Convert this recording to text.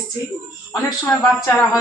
অনেক সময় বাচ্চারা হয়।